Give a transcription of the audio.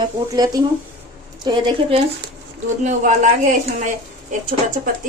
कूट लेती हूँ। तो ये देखिए फ्रेंड्स, दूध में उबाल आ गया। इसमें मैं एक छोटा सा पत्ती।